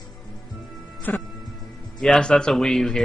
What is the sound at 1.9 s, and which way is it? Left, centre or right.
Speech, centre.